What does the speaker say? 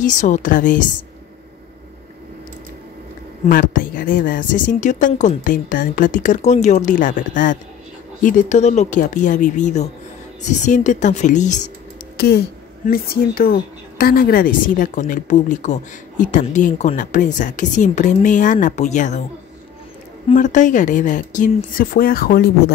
Hizo otra vez. Martha Higareda se sintió tan contenta en platicar con Jordi la verdad y de todo lo que había vivido. Se siente tan feliz que me siento tan agradecida con el público y también con la prensa que siempre me han apoyado. Martha Higareda, quien se fue a Hollywood.